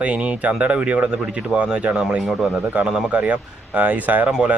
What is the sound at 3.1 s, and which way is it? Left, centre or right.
Speech, right.